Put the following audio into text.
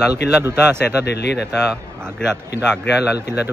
লালকিল্লা দুটা আছে, এটা দিল্লীত, এটা আগ্ৰাত। কিন্তু আগ্ৰাৰ লালকিল্লাটো।